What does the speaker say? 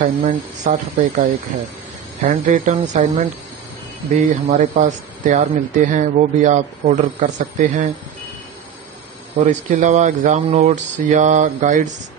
Assignment 60 रुपये का एक है। Hand written assignment भी हमारे पास तैयार मिलते हैं, वो भी आप ऑर्डर कर सकते हैं। और इसके अलावा एग्ज़ाम नोट्स या गाइड्स।